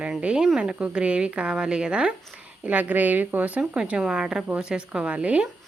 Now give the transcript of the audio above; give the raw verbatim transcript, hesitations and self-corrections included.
అండి. మనకు గ్రేవీ కావాలి కదా, ఇలా గ్రేవీ కోసం కొంచెం వాటర్ పోసేసుకోవాలి.